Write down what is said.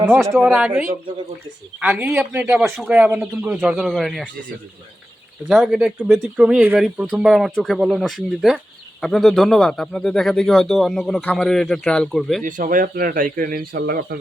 নষ্ট হওয়ার আগেই ঝকঝকে করতেছে। আগেই আপনি এটা আবার শুকায় আবার নতুন করে ঝরঝরা করে নিয়ে আসতেছেন। যাই হোক, এটা একটু ব্যতিক্রমী, এইবারই প্রথমবার আমার চোখে বলো নরসিংদীতে। আপনাদের ধন্যবাদ। আপনাদের দেখা দেখি হয়তো অন্য কোনো খামারের এটা ট্রায়াল করবে। জি, সবাই আপনারা ট্রাই করেন ইনশাআল্লাহ আপনাদের।